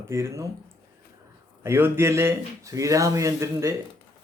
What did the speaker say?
നടത്തിയിരുന്നു. അയോധ്യയിലെ ശ്രീരാമചന്ദ്രന്റെ